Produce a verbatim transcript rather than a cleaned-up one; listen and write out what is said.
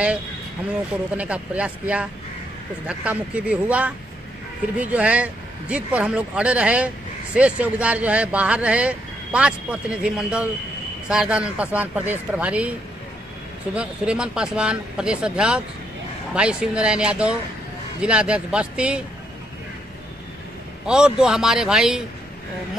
हम लोगों को रोकने का प्रयास किया, कुछ धक्का मुक्की भी हुआ, फिर भी जो है जीत पर हम लोग अड़े रहे। शेष चौकीदार जो है बाहर रहे। पांच प्रतिनिधि मंडल, शारदानंद पासवान प्रदेश प्रभारी, सुरेमन पासवान प्रदेश अध्यक्ष, भाई शिवनारायण यादव जिला अध्यक्ष बस्ती और दो हमारे भाई।